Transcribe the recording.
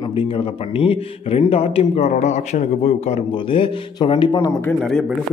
அப்படிங்கிறத பண்ணி ரெண்டு ஆர்டிஎம் காரோட ஆப்ஷனுக்கு போய் உட்காரும்போது ஸோ கண்டிப்பாக நமக்கு நிறைய பெனிஃபிட்.